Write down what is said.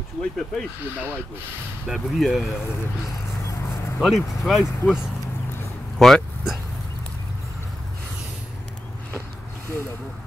Tu vois, Pépé, ici, il y en a, toi. L'abri, dans les petites fraises poussent. Ouais. Ça, là-bas.